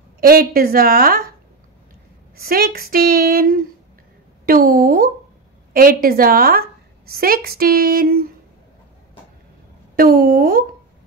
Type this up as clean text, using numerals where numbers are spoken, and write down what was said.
8 za 16. 2 8 za 16. 2.